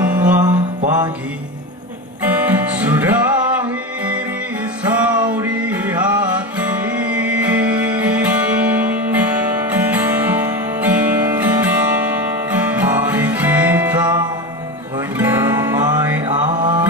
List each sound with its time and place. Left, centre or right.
0.0 s music: centre
2.2 s music: centre
4.8 s music: centre
16.3 s mantra: centre